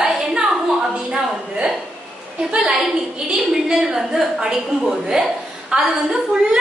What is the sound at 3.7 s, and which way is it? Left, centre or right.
A woman's voice, centre.